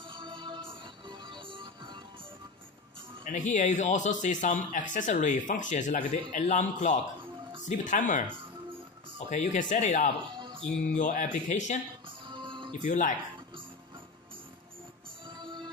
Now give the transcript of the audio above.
And here you can also see some accessory functions like the alarm clock, sleep timer. Okay, you can set it up in your application if you like.